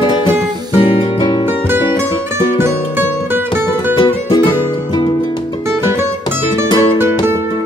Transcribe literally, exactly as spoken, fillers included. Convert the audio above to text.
(no speech)